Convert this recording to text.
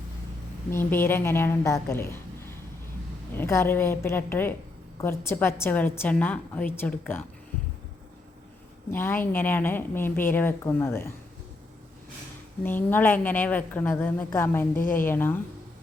മീൻ പീര എങ്ങനെയാണ് ഉണ്ടാക്കൽ? കറിവേപ്പിലയിട്ട് കുറച്ച് പച്ച വെളിച്ചെണ്ണ ഒഴിച്ചെടുക്കുക. ഞാൻ ഇങ്ങനെയാണ് മീൻ പീര വെക്കുന്നത്. നിങ്ങളെങ്ങനെ വെക്കണതെന്ന് കമൻറ്റ് ചെയ്യണം.